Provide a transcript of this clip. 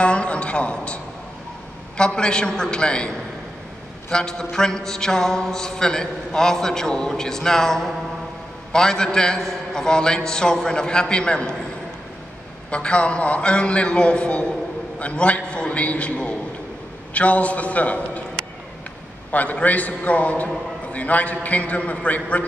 And heart, publish and proclaim that the Prince Charles Philip Arthur George is now, by the death of our late sovereign of happy memory, become our only lawful and rightful liege lord, Charles III, by the grace of God of the United Kingdom of Great Britain.